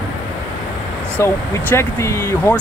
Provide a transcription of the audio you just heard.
So we checked the horse.